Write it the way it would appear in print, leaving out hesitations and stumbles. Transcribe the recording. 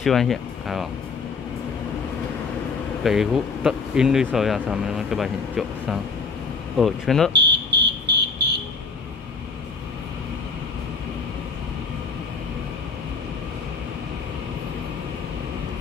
七万线开往北湖的音律手亚3门9八线932全的。